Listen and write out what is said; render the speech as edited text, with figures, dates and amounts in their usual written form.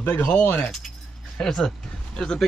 Big hole in it. There's a big